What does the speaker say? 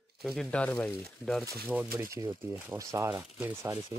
क्योंकि डर भाई, डर तो बहुत बड़ी चीज़ होती है और सहारा, मेरे सहारे से।